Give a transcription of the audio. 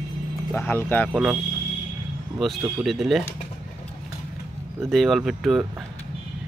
বা হালকা কোনো বস্তু পুড়ে দিলে যদি অল্প একটু।